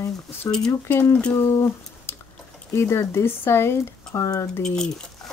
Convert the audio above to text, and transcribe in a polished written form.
So you can do either this side or the